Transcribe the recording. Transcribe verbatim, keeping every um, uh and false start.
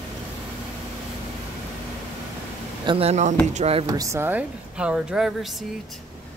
And then on the driver's side, power driver's seat.